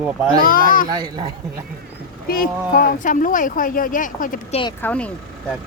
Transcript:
ไป ไล่ไล่ไล่ไล่ พี่ของชำร่วยค่อยเยอะแยะค่อยจะไปแจกเขานี่ แจก